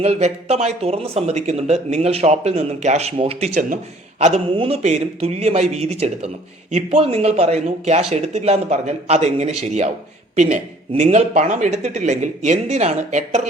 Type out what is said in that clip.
നിങ്ങൾ വ്യക്തമായി തുറന്ന് സമ്മതിക്കുന്നുണ്ട് നിങ്ങൾ ഷോപ്പിൽ നിന്നും ക്യാഷ് മോഷ്ടിച്ചെന്നും അത് 3 പേരും തുല്യമായി വീതിച്ചെടുത്തെന്നും. ഇപ്പോൾ നിങ്ങൾ പറയുന്നു ക്യാഷ് എടുത്തില്ല എന്ന് പറഞ്ഞാൽ അതെങ്ങനെ ശരിയാവും? പിന്നെ നിങ്ങൾ പണം എടുത്തിട്ടില്ലെങ്കിൽ എന്തിനാണ് 8.5